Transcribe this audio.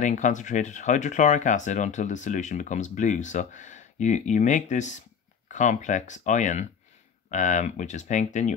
Adding concentrated hydrochloric acid until the solution becomes blue. So you make this complex ion, which is pink, then you